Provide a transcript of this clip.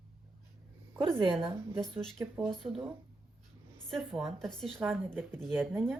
Корзина для сушки посуду, сифон та всі шланги для під'єднання.